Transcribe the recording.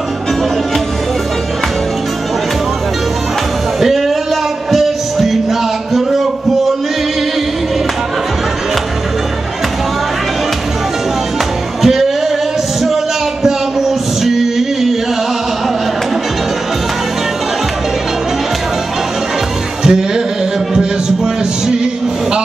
Έλατε στην Ακρόπολη και σ' όλα τα μουσεία και πες μου εσύ.